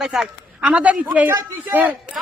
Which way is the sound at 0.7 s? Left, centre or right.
Right.